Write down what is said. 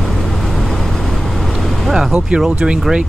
Well, I hope you're all doing great,